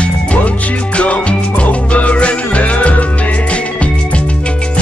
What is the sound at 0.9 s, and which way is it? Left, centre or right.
Music, left.